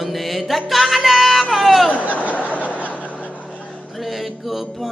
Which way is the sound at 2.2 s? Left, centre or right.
Left.